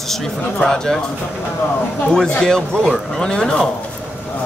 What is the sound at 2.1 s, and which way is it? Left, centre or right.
A man's voice, centre.